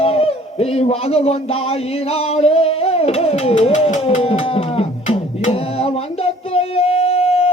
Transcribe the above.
நீ வாக கொண்டாயினாலே ஏ வந்தத்திலேயே.